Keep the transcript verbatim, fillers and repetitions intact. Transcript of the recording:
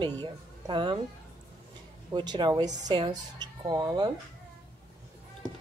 Meia, tá? Vou tirar o excesso de cola.